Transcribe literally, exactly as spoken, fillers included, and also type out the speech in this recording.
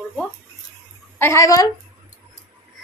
করবো। হাই বল।